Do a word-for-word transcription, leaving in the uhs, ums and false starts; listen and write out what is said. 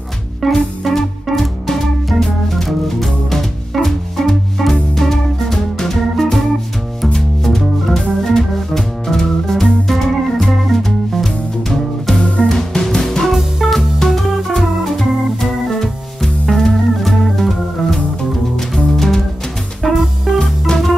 (no speech)